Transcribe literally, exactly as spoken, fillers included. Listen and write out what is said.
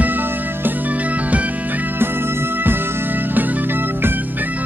(no speech)